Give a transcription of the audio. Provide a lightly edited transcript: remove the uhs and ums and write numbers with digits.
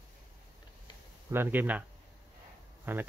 Lên kim nè.